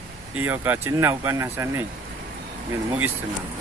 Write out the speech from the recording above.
ఈ యొక్క చిన్న ఉపన్యాసాన్ని నేను ముగిస్తున్నాను.